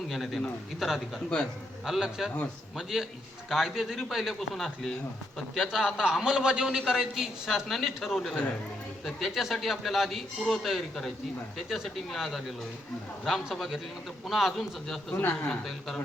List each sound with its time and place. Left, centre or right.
0.1 s a man's voice: centre